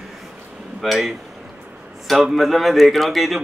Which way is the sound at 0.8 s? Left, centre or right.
Centre.